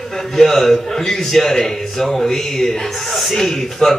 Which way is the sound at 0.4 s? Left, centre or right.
Centre.